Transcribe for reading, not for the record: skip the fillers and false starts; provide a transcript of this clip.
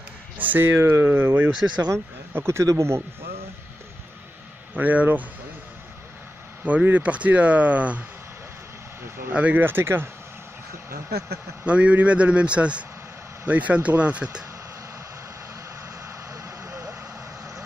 C'est, voyez où c'est, Saran? À côté de Beaumont. Allez alors. Bon, lui il est parti là avec le RTK. Non mais il veut lui mettre dans le même sens. Non, il fait un tournant en fait.